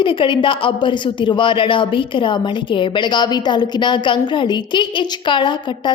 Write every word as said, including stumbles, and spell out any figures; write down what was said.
ದಿನಗಳಿಂದ ಅಬ್ಬರಿಸುತ್ತಿರುವ ರಣಭೀಕರ ಮಳೆಗೆ ಬೆಳಗಾವಿ ತಾಲೂಕಿನ ಕಂಗ್ರಾಳಿ ಕೆಎಚ್ ಕಾಳಕಟ್ಟ.